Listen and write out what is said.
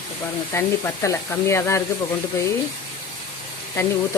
இப்போ பாருங்கள், தண்ணி பத்தலை, கம்மியாக தான் இருக்குது. இப்போ கொண்டு போய் தண்ணி ஊற்ற.